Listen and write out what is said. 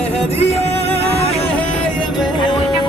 আর ওইটা।